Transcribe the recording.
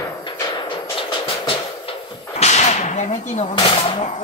Ken hei ti no ko mi no.